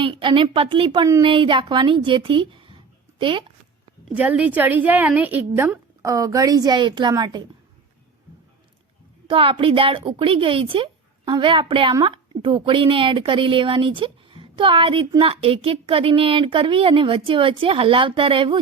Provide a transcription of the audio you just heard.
અને પતલી પણ નહીં રાખવાની, જેથી તે જલ્દી ચડી જાય અને એકદમ ગળી જાય એટલા માટે. તો આપણી દાળ ઉકળી ગઈ છે. હવે આપણે આમાં ઢોકળીને એડ કરી લેવાની છે. તો આ રીતના એક એક કરીને એડ કરવી અને વચ્ચે વચ્ચે હલાવતા રહેવું.